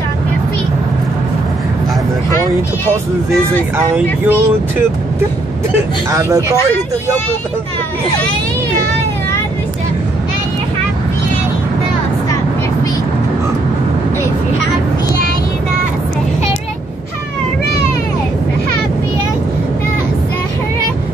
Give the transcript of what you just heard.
Stomp your feet. I'm going to post this on YouTube. I'm going to YouTube. And you're happy and you know, stomp your feet. If you're happy and you know, say hooray, hooray. If you're happy and you know, say hooray.